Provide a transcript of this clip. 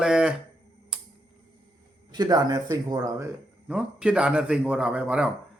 လဲဖြစ်တာနဲ့စိန်ခေါ်တာပဲနော်ဖြစ်တာနဲ့စိန်ခေါ်တာပဲ။ဘာတော့။